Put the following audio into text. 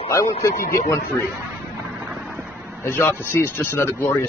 Buy one cookie, get one free. As y'all can see, it's just another glorious